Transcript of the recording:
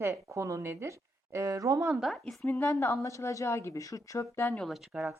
Konu nedir? Romanda isminden de anlaşılacağı gibi şu çöpten yola çıkarak.